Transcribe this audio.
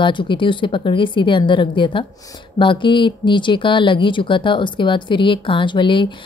चुकी थी, उसे पकड़ के सीधे अंदर रख दिया था। बाकी नीचे का लग ही चुका था। उसके बाद फिर ये कांच वाले